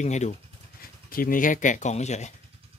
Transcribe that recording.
ให้ดู คลิปนี้แค่แกะกล่องเฉย